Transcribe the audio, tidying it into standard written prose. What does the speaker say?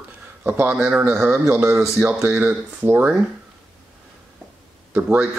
Upon entering the home, you'll notice the updated flooring, the bright